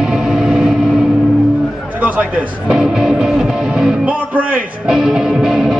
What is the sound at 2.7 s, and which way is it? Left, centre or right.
Music, centre.